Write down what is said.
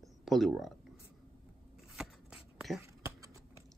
Poliwrath. Okay.